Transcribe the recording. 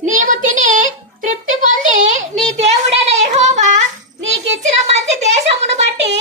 నీవు తిని తృప్తి పొంది నీ దేవుడైన యెహోవా నీకిచ్చిన మంచి దేశమును బట్టి.